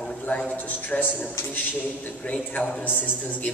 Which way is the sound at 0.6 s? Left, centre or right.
Left.